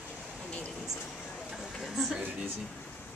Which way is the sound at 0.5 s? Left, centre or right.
Left.